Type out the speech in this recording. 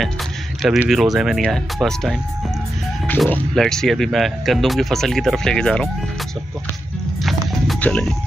कभी भी रोज़े में नहीं आए, फर्स्ट टाइम। तो let's see, अभी मैं गंदम की फसल की तरफ लेके जा रहा हूँ सबको। चलें।